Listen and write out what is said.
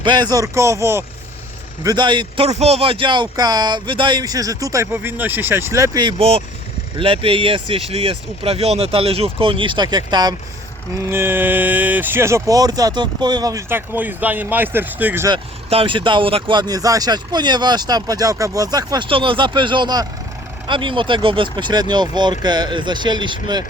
Bezorkowo, wydaje torfowa działka, wydaje mi się, że tutaj powinno się siać lepiej, bo lepiej jest, jeśli jest uprawione talerzówką, niż tak jak tam świeżo po orce, a to powiem wam, że tak moim zdaniem majstersztyk, że tam się dało tak ładnie zasiać, ponieważ tam działka była zachwaszczona, zaperzona, a mimo tego bezpośrednio w orkę zasieliśmy.